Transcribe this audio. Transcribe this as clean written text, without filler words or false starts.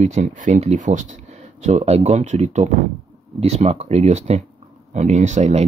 Written faintly first. So I gum to the top this mark radius 10 on the inside like.